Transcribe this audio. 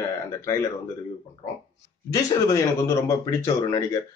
அந்த ட்ரைலர் வந்து ரிவ்யூ பண்றோம். விஜய் சேதுபதி எனக்கு வந்து ரொம்ப பிடிச்ச ஒரு நடிகர்.